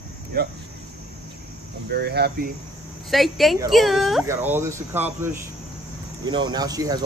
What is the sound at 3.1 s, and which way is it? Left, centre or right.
Speech, centre.